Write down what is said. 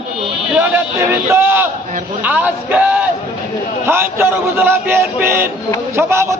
প্রিয় নেতৃবৃন্দ, আজকে হাইমচর উপজেলা বিএনপির সভাপতি।